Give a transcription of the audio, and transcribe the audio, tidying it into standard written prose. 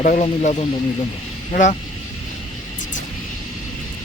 കടകളൊന്നും ഇല്ലാത്തതുകൊണ്ടൊന്നും ഇല്ലെന്നോ എടാ.